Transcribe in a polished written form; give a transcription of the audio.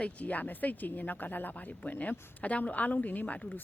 စိတ်ကြည်ရမယ်စိတ်ကြည်ရင်နောက်ကလှလှပါတွေပွင့်တယ်ဒါကြောင့်မလို့အားလုံးဒီနေ့မှာအတူတူ။